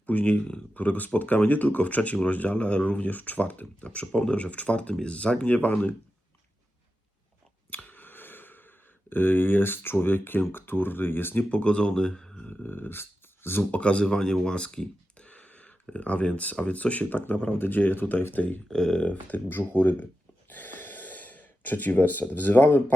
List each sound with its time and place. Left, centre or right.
0.0 s speech: left
7.7 s a sound: left
10.5 s speech: left
11.4 s speech: left
12.6 s speech: left
13.7 s speech: left
15.3 s a sound: left
16.6 s speech: left
18.7 s speech: centre
19.5 s speech: left
20.5 s gasp: left